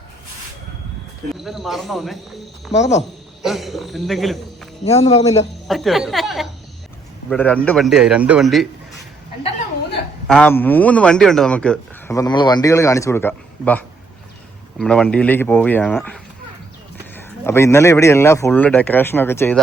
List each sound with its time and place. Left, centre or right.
1.5 s speech: centre
2.7 s speech: left
3.4 s a man's voice: centre
4.9 s speech: left
5.6 s speech: centre
10.2 s a man's voice: centre